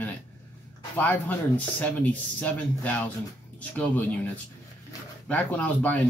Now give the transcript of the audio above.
Minute. 577,000 Scoville units. Back when I was buying